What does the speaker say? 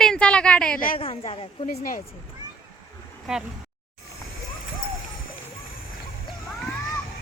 चला, गाड्या येतात. लय घाण जागा आहे, कुणीच नाही यायचं. कारण.